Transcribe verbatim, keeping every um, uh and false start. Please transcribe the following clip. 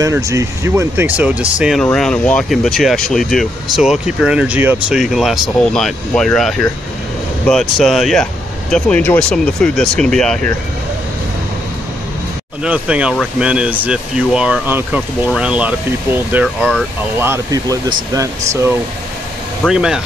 Energy. You wouldn't think so just standing around and walking, but you actually do. So I'll keep your energy up so you can last the whole night while you're out here. But uh, yeah, definitely enjoy some of the food that's gonna be out here. Another thing I'll recommend is if you are uncomfortable around a lot of people, there are a lot of people at this event, so bring a mask.